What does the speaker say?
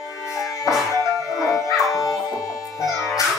(no speech)